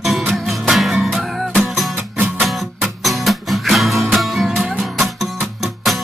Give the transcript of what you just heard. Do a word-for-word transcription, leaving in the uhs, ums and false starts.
Come again.